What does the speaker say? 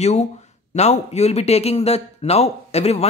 Now you will be taking the, now every